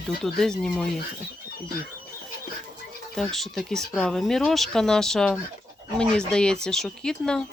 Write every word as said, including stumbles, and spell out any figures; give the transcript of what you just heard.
Йду туди, зніму їх. їх. Так що такі справи. Мірошка наша, мені здається, що кітна.